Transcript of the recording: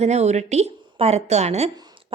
അതിനെ ഉരുട്ടി പരത്തുകയാണ്.